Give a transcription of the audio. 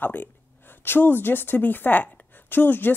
it. Choose just to be fat. Choose just